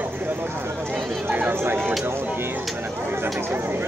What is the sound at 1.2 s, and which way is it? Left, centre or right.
Speech, right.